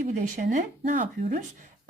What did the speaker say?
Bileşene ne yapıyoruz?